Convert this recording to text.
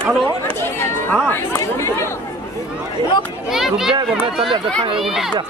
Hello, हाँ रुक जाएगा, मैं चल देखा, एक मिनट रुक जा।